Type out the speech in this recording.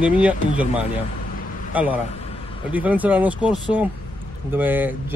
Pandemia in Germania. Allora, la differenza dell'anno scorso, dove